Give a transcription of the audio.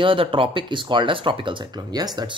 The tropic is called as tropical cyclone. Yes, that's